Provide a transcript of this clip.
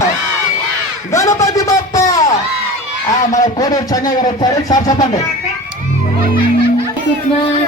గణపతి బప్ప. మన కోడూరు చెంగయ్య గారు వచ్చారు. సార్ చెప్పండి. Christmas.